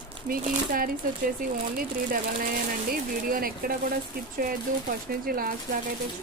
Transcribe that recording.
మీకు ఈ శారీస్ వచ్చేసి ఓన్లీ 399 అండి. వీడియోని ఎక్కడ కూడా స్కిప్ చేయొద్దు, ఫస్ట్ నుంచి లాస్ట్ దాకా అయితే.